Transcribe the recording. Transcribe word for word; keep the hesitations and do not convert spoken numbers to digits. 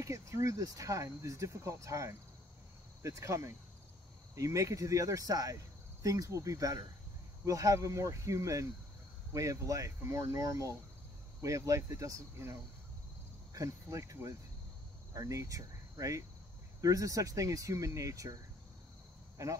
It through this time, this difficult time that's coming, and you make it to the other side, things will be better. We'll have a more human way of life, a more normal way of life that doesn't, you know, conflict with our nature, right? There is a such thing as human nature. And